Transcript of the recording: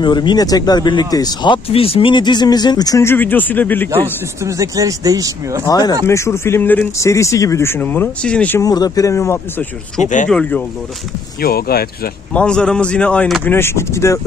Yine tekrar birlikteyiz. Hot Wheels mini dizimizin 3. videosuyla birlikteyiz. Yalnız üstümüzdekiler hiç değişmiyor. Aynen. Meşhur filmlerin serisi gibi düşünün bunu. Sizin için burada premium Hot Wheels açıyoruz. Çok mu gölge oldu orası? Yo, gayet güzel. Manzaramız yine aynı. Güneş gitgide